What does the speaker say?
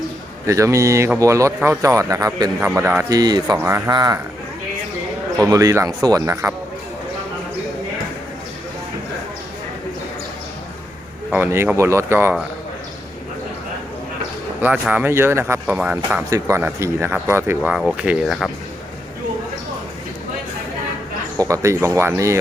เดี๋ยวจะมีขบวนรถเข้าจอดนะครับ เป็นธรรมดาที่ 255ธนบุรีหลังสวนนะครับ วันนี้ขบวนรถก็ ล่าช้าไม่เยอะนะครับ ประมาณ 30 กว่านาทีนะครับ ก็ถือว่าโอเคนะครับ ปกติบางวันนี่